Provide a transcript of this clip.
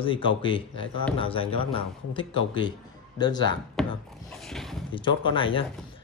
Gì cầu kỳ. Đấy, các bác nào dành cho bác nào không thích cầu kỳ, đơn giản thì chốt con này nhá.